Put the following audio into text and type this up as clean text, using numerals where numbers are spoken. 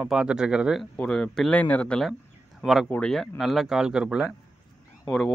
பார்த்துட்ருக்கிறது ஒரு பிள்ளை நிறத்தில் வரக்கூடிய நல்ல கால் கருப்பில் ஒரு.